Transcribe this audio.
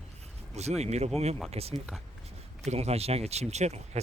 무슨 의미로 보면 맞겠습니까? 부동산 시장의 침체로.